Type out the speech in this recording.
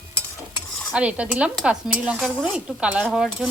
আর এটা দিলাম কাশ্মীরি লঙ্কার গুঁড়ো একটু কালার হওয়ার জন্য।